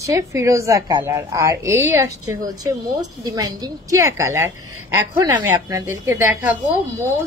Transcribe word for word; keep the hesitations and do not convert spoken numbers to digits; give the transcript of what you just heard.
ফিরোজা colour, আর এই আসছে হচ্ছে মোস্ট ডিমান্ডিং টিয়া কালার। এখন আমি আপনাদেরকে দেখাবো মোস্ট।